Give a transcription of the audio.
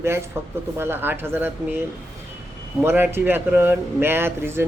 Batch फक्त तुम्हाला 8,000त मिळेल. मराठी व्याकरण, मॅथ, रिझनिंग.